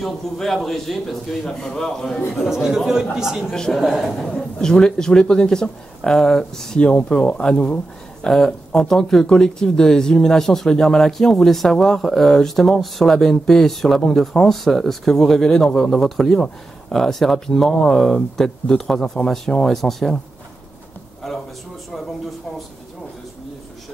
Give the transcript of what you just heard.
On pouvait abréger parce qu'il va falloir. Parce qu'il veut faire une piscine. Je voulais poser une question, si on peut à nouveau. En tant que collectif des illuminations sur les biens mal acquis, on voulait savoir justement sur la BNP et sur la Banque de France ce que vous révélez dans votre livre, assez rapidement, peut-être deux, trois informations essentielles. Alors, sur la Banque de France, effectivement, vous avez souligné ce chèque.